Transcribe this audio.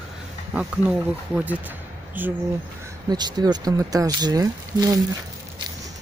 Окно выходит. Живу на четвертом этаже, номер.